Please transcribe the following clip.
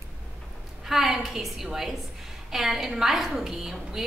Hi, I'm Casey Weiss, and in my Chugim, we